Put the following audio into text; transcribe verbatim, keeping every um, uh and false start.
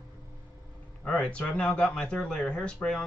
All right, so I've now got my third layer of hairspray on.